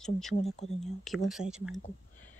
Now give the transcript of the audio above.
좀 주문했거든요. 기본 사이즈 말고.